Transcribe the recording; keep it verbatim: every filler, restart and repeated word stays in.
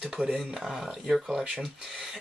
to put in uh, your collection.